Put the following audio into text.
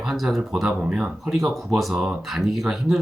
환자들 보다 보면 허리가 굽어서 다니기가 힘들.